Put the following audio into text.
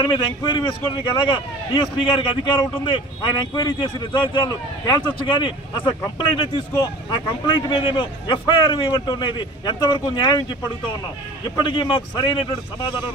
దాని మీద ఎంక్వైరీ వేసుకోవడానికి ఎలాగా డిఎస్పీ గారికి అధికారం ఉంటుంది? ఆయన ఎంక్వైరీ చేసి నిజానిజాలు తేల్చొచ్చు. కానీ అసలు కంప్లైంట్ తీసుకో, ఆ కంప్లైంట్ మీద ఏమో ఎఫ్ఐఆర్ వేయమంటున్నది ఎంతవరకు న్యాయం చెప్పి అడుగుతూ ఉన్నాం. ఇప్పటికీ మాకు సరైనటువంటి సమాధానం.